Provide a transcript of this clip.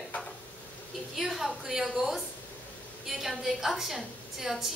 If you have clear goals, you can take action to achieve.